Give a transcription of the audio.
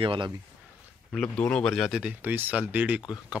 वाला भी, मतलब दोनों भर जाते थे। तो इस साल 1.5 का।